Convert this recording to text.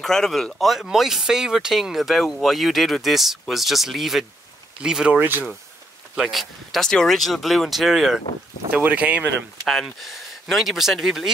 Incredible. My favorite thing about what you did with this was just leave it original. Like, that's the original blue interior that would have came in them. And 90% of people,